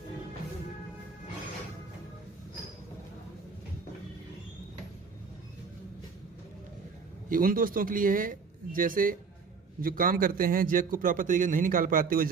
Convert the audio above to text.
ये उन दोस्तों के लिए है जैसे जो काम करते हैं जैक को प्रॉपर तरीके से नहीं निकाल पाते, वो।